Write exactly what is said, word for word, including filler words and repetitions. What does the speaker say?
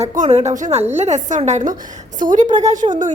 നടക്കുവാണ് കേട്ടോ. പക്ഷെ നല്ല രസമുണ്ടായിരുന്നു. സൂര്യപ്രകാശം ഒന്നും.